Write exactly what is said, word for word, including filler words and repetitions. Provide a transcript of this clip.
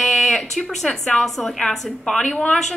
A two percent salicylic acid body wash.